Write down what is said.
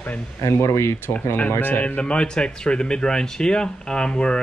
And what are we talking on the Motec? And the Motec through the mid-range here, we're